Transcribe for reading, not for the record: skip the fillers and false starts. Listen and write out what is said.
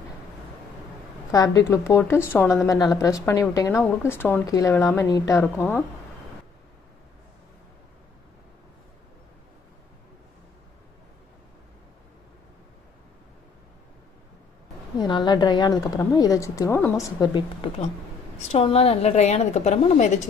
Fabric clue போட்டு stone அந்த மாதிரி நல்லா ப்ரெஸ் பண்ணி விட்டிங்கன்னா உங்களுக்கு ஸ்டோன் கீழே விழாமல் நீட்டாக இருக்கும். இது நல்லா ட்ரை ஆனதுக்கப்புறமா இதை சுற்றிலும் நம்ம சுகர் பீட் போட்டுக்கலாம். ஸ்டோன்லாம் நல்லா ட்ரை ஆனதுக்கப்புறமா நம்ம இதை